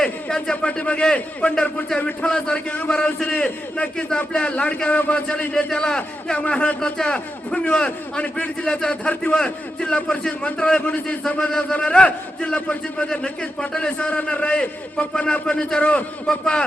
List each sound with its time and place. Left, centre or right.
0.0 s a sound: centre
0.6 s a man's voice: left
3.2 s a man's voice: left
10.8 s a man's voice: left
11.3 s a man's voice: centre